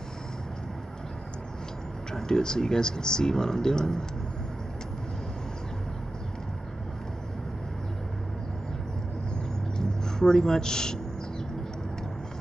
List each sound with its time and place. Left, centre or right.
2.1 s speech: left
9.8 s speech: left